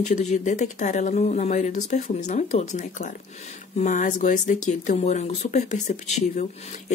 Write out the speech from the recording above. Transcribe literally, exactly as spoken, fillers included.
Sentido de detectar ela no, na maioria dos perfumes, não em todos, né, claro. Mas igual esse daqui, ele tem um morango super perceptível.